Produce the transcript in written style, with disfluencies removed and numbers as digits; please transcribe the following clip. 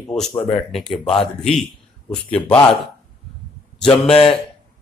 post पर बैठने के बाद भी, उसके बाद जब मैं